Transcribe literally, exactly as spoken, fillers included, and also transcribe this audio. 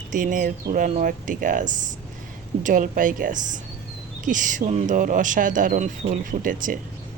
দিনের পুরানো একটি গাছ, জলপাই গাছ। কি সুন্দর অসাধারণ ফুল ফুটেছে।